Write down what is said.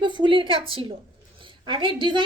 ফুলের কাজ ছিল, আগের ডিজাইন।